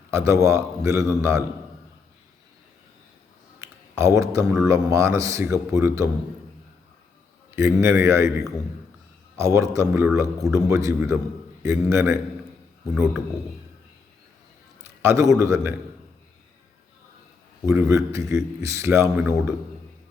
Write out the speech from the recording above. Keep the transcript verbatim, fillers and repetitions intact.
അഥവാ നിലനിന്നാൽ അവർ തമ്മിലുള്ള മാനസിക പൊരുത്തം എങ്ങനെയായിരിക്കും? അവർ തമ്മിലുള്ള കുടുംബജീവിതം എങ്ങനെ മുന്നോട്ട് പോകും? അതുകൊണ്ട് തന്നെ ഒരു വ്യക്തിക്ക് ഇസ്ലാമിനോട്.